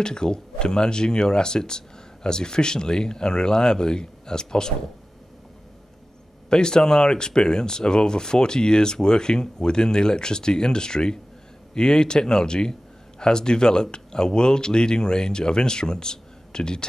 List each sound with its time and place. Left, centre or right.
0.0 s speech: left
6.5 s speech: left